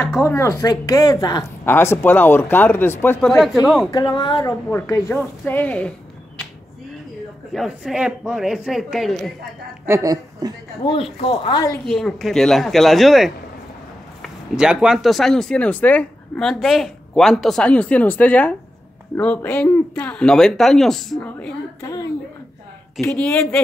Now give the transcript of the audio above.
Cómo se queda. Ah, se puede ahorcar después, pero ya quedó. Pues sí, claro, porque yo sé. Yo sé, por eso es que le busco a alguien que la ayude. ¿Ya cuántos años tiene usted? Mandé. ¿Cuántos años tiene usted ya? 90. 90 años. 90 años. Crié de